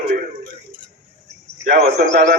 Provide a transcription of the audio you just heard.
ज्या वसंतदादा.